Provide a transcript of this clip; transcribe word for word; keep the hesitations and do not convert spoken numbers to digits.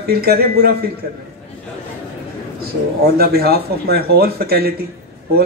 Feel कर रहे हैं, बुरा फील कर रहे हैं? So on the behalf of my whole faculty, whole.